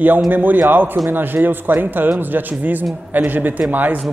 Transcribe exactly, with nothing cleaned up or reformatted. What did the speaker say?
E é um memorial que homenageia os quarenta anos de ativismo L G B T mais no